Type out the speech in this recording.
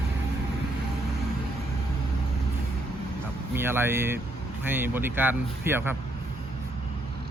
ครับมีอะไร ให้บริการเพียบครับ